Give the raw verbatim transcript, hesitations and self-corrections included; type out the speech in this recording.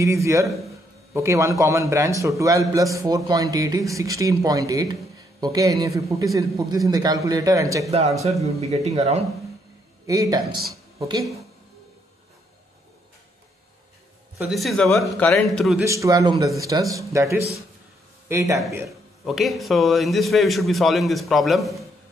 Series here, okay, one common branch. So twelve plus four point eight is sixteen point eight. Okay, and if you put this in, put this in the calculator and check the answer, you will be getting around eight amps. Okay, so this is our current through this twelve ohm resistance, that is eight ampere. Okay, so in this way we should be solving this problem.